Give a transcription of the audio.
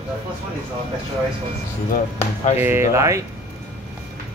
The first one is pasteurized first. 死的，你拍死的。来。